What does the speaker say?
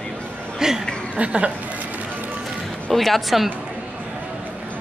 But we got some.